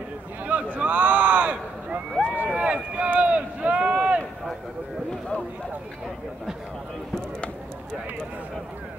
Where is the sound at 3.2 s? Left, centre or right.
Right.